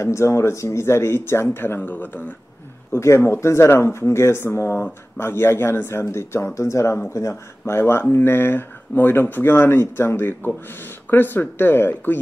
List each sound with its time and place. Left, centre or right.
0.0 s speech: left
2.9 s speech: left